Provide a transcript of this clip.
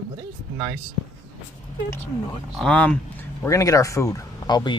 But it's nice. It's nice. We're gonna get our food. I'll be